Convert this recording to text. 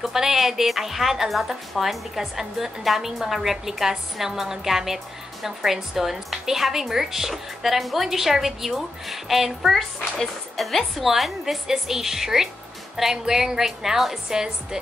Ko pa na-edit. I had a lot of fun because ang daming mga replicas ng mga gamit ng friends doon. They have a merch that I'm going to share with you. And first is this one. This is a shirt that I'm wearing right now. It says the